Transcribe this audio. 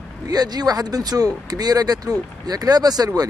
ويا تجي واحد بنته كبيرة قالت له ياك لاباس الوالد.